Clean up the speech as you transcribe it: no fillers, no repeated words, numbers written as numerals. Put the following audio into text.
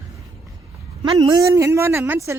มันมื่นเห็นบ่น่ะมันส